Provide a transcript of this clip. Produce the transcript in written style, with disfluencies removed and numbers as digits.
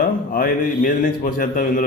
Oil మీద నుంచి పోసేద్దాం ఇందులో.